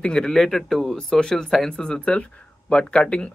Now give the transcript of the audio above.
Related to social sciences itself, but cutting